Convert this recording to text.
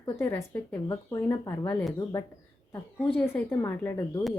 లేకపోతే రెస్పెక్ట్ ఇవ్వకపోయినా పర్వాలేదు, బట్ తక్కువ చేసి అయితే మాట్లాడొద్దు.